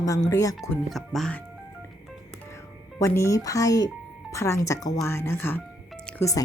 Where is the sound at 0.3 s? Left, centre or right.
Centre.